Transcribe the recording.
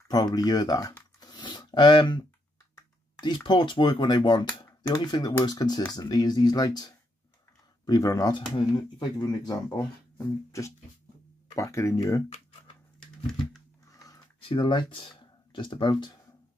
probably hear that. These ports work when they want. The only thing that works consistently is these lights, believe it or not. And if I give you an example, let me just whack it in here. See the lights? Just about.